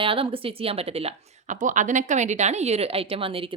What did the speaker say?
നമുക്ക് സ്റ്റിച്ച് ചെയ്യാൻ പറ്റത്തില്ല. അപ്പോൾ അതിനൊക്കെ വേണ്ടിയിട്ടാണ് ഈ ഒരു ഐറ്റം വന്നിരിക്കുന്നത്.